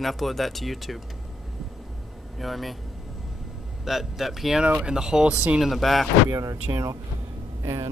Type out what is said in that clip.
Upload that to YouTube. You know what I mean? That piano and the whole scene in the back will be on our channel. And